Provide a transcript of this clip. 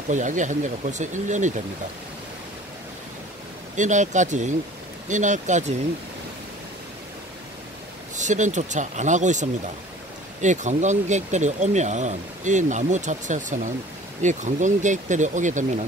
이야기한 지가 벌써 1년이 됩니다. 이날까지 실현조차 안 하고 있습니다. 이 관광객들이 오면 이 나무 자체에서는 이 관광객들이 오게 되면은.